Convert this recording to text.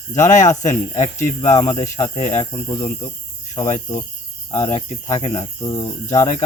যারাই আছেন অ্যাক্টিভ বা আমাদের সাথে এখন পর্যন্ত, সবাই তো আর অ্যাক্টিভ থাকে না, তো যারা।